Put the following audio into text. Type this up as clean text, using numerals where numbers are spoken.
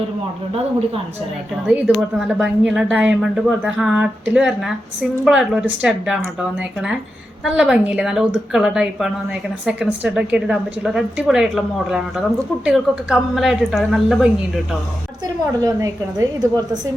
ഒരു മോഡലുണ്ട്, അതും കൂടി കാണിച്ചു തരാം. ഇതുപോലത്തെ നല്ല ഭംഗിയുള്ള ഡയമണ്ട് പോലത്തെ ഹാർട്ടിൽ വരുന്ന സിമ്പിളായിട്ടുള്ള ഒരു സ്റ്റഡാണ് കേട്ടോ വന്നേക്കണേ. നല്ല ഭംഗിയില്ലേ, നല്ല ഒതുക്കുള്ള ടൈപ്പാണ് വന്നേക്കണേ. സെക്കൻഡ് സ്റ്റഡൊക്കെ ഇടാൻ പറ്റുള്ള ഒരു അടിപൊളിയായിട്ടുള്ള മോഡലാണ് കേട്ടോ. നമുക്ക് കുട്ടികൾക്കൊക്കെ കമ്മലായിട്ട് ഇട്ടാൽ നല്ല ഭംഗിയുണ്ട് കേട്ടോ. അടുത്തൊരു മോഡൽ വന്നേക്കണത് ഇതുപോലത്തെ.